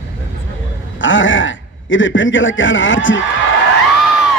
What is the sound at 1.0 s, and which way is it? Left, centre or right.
A man's voice, left.